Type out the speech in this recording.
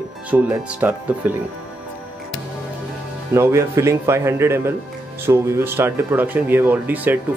So let's start the filling. Now we are filling 500 ml. So we will start the production. We have already set to